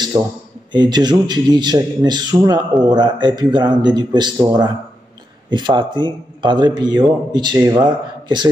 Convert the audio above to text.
E Gesù ci dice che nessuna ora è più grande di quest'ora. Infatti Padre Pio diceva che se